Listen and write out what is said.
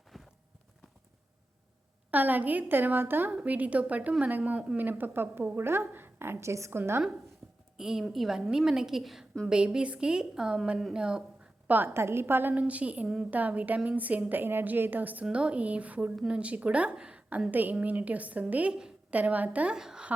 అలాగే తర్వాత వీటితో పాటు మనము మినపపప్పు కూడా యాడ్ చేసుకుందాం. ఇవన్నీ మనకి బేబీస్కి మన తల్లిపాల నుంచి ఎంత విటమిన్స్, ఎంత ఎనర్జీ అయితే వస్తుందో ఈ ఫుడ్ నుంచి కూడా అంత ఇమ్యూనిటీ వస్తుంది. తర్వాత.